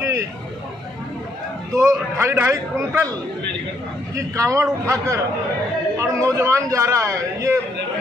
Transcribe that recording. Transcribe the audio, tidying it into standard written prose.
2-2.5 quintal की कांवड़ उठाकर और नौजवान जा रहा है। ये।